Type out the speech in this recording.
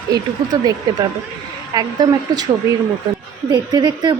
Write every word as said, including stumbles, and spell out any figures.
এটুকু তো দেখতে পাবে, একদম একটা ছবির মতন। দেখতে দেখতে।